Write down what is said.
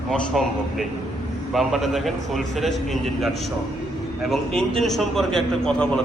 অসম্ভব নেই। বাম্পারটা দেখেন, full fresh, engine guard সহ। এবং ইঞ্জিন সম্পর্কে একটা কথা বলা।